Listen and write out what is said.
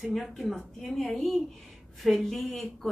Señor que nos tiene ahí feliz,